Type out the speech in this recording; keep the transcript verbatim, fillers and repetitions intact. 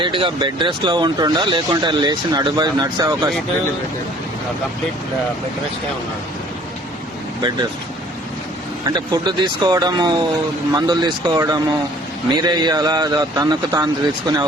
గా bed rest లో ఉంటుండా లేకుంటే లేచి నడుబ నడిచే అవకాశం? కంప్లీట్ బెడ్ రెస్టే ఉన్నాడు. బెడ్ రెస్ట్ అంటే ఫుడ్ తీసుకోవడము, మందులు తీసుకోవడము మీరే ఇవ్వాలా, తనకు తాను తీసుకునే?